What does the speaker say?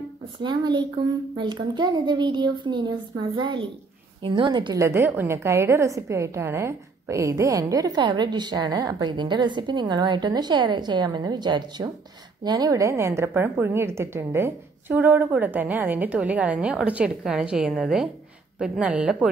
അസ്സലാമു അലൈക്കും, welcome to another video of Ninu's Masali. ഇന്ന് വന്നിട്ടുള്ളത് ഉന്നക്കായയുടെ റെസിപ്പി ആയിട്ടാണ്. അപ്പോൾ ഇത് എന്റെ ഒരു ഫേവറേറ്റ് ഡിഷാണ്. അപ്പോൾ ഇതിന്റെ റെസിപ്പി നിങ്ങളുമായിട്ടൊന്ന് ഷെയർ ചെയ്യാമെന്ന് വിചാരിച്ചു. ഞാനിവിടെ നേന്ത്രപ്പഴം പുഴുങ്ങിയെടുത്തിട്ടുണ്ട്. ചൂടോട് കൂടെ തന്നെ അതിന്റെ തൊലി കളഞ്ഞ് ഉടച്ചെടുക്കുകയാണ് ചെയ്യുന്നത്. അപ്പോൾ ഇത് നല്ല പൊടി.